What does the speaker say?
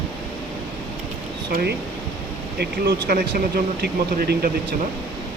Sorry, একটু loose কানেকশানের জন্য ঠিক মতো রিডিংটা দিচ্ছে না।